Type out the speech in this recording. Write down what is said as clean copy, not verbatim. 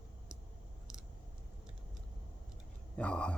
야.